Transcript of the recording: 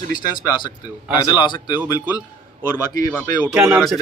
Distance पे आ सकते हो, पैदल आ सकते हो बिल्कुल। और बाकी वहाँ पे ऑटो क्या नाम से?